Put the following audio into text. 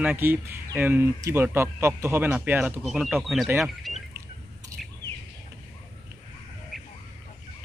নাকি কি বলে টক, টক তো হবে না, পেয়ারা তো কখনো টক হয় না, তাই না?